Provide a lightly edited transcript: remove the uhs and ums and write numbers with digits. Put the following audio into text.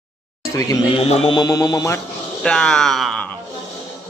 मस्तपैकी मटण.